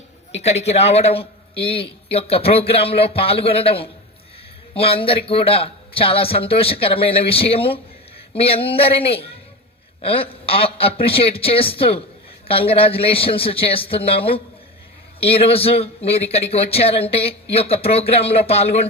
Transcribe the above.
ఇక్కడికి రావడం, ఈ యొక్క ప్రోగ్రాంలో పాల్గొనడం మా అందరికి కూడా చాలా సంతోషకరమైన విషయము. మీ అందరినీ అప్రిషియేట్ చేస్తూ కంగ్రాచులేషన్స్ చేస్తున్నాము. ఈరోజు మీరు ఇక్కడికి వచ్చారంటే, ఈ యొక్క ప్రోగ్రాంలో పాల్గొంటున్నారు.